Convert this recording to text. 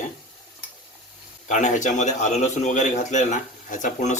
कारण ह्याच्यामध्ये आलं लसूण वगैरे घातलेलं ना, ह्याचा पूर्ण.